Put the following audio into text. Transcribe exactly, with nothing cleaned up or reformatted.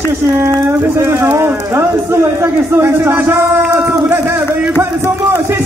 谢谢木歌歌手陈思维，再给思维一个掌声，祝福大家有个愉快的周末，谢谢。